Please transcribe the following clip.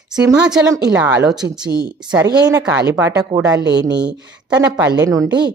సింహాచలం ఇలా ఆలోచించి సరి అయిన కాలిబాట కూడా లేని తన పల్లె నుండి